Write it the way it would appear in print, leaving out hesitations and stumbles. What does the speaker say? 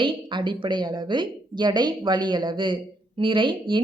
அடிப்படை அளவு, எடை வழியளவு, நிறை.